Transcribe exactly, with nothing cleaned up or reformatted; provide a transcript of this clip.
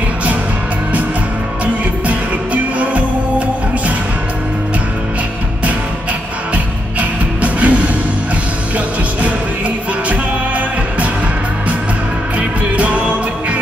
Do you feel abused? Got to step the evil tight. Keep it on the